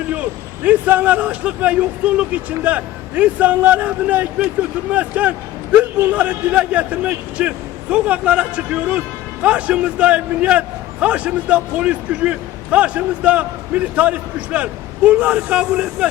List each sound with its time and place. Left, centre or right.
0.1 s a man's voice: centre